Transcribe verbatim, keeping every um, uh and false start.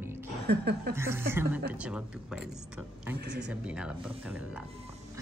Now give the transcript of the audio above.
Mickey. A me piaceva più questo, anche se si abbina alla brocca dell'acqua.